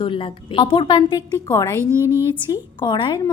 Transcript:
লাগবে। অপর প্রান্তে একটি কড়াই নিয়ে নিয়েছি। কড়াইয়ের